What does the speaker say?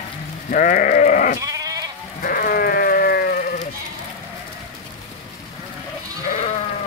(no speech)